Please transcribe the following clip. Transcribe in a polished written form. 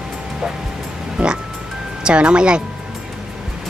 Chờ nó mấy giây.